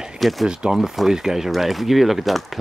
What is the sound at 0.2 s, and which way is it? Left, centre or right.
Speech, centre.